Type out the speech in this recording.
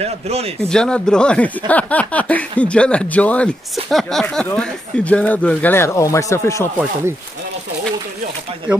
Indiana Drones. Indiana Drones. Indiana Jones. Indiana Drones. Indiana Drones. Galera, ó, o Marcel fechou a porta ali. Olha lá só, o outro ali, ó, rapaz. Eu